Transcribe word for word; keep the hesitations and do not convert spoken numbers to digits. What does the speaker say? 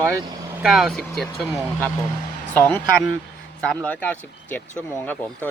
ร้อยเก้าสิบเจ็ด ชั่วโมงครับผม สองพันสามร้อยเก้าสิบเจ็ด ชั่วโมงครับผม